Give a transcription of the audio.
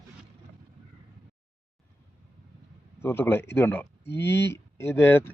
സുഹൃത്തുക്കളെ, ഇത് കണ്ടോ? ഇത്.